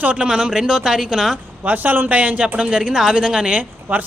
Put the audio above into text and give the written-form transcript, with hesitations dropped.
చోట్ల మనం 2వ తారీఖున వర్షాలు ఉంటాయని చెప్పడం జరిగింది. ఆ విధంగానే.